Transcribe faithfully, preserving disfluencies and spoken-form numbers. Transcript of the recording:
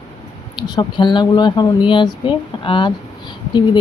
সব খেলনাগুলো এখনও নিয়ে আসবে আর টিভি।